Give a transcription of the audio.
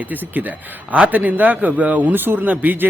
ಸಿಕ್ಕಿದೆ. ಆತನಿಂದ ಹುಣಸೂರಿನ ಬಿಜೆಪಿ.